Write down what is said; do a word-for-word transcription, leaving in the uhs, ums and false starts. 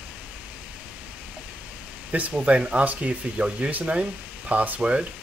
This will then ask you for your username, password,